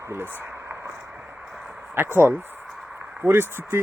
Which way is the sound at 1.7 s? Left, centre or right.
Right.